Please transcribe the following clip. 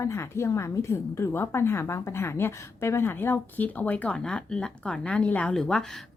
ปัญหาที่ยังมาไม่ถึง หรือว่าปัญหาบางปัญหาเนี่ยเป็นปัญหาที่เราคิดเอาไว้ก่อนหน้านี้แล้ว หรือว่า